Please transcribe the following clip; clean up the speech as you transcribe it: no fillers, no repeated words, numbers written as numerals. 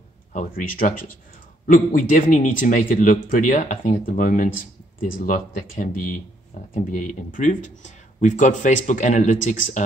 how it restructures. Look, we definitely need to make it look prettier. I think at the moment there's a lot that can be improved. We've got Facebook Analytics.